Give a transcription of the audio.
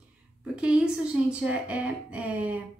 Porque isso, gente, é